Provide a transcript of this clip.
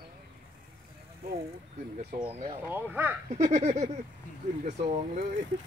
โอ้ ขึ้นกระซองแล้ว 25 ขึ้นกระซองเลย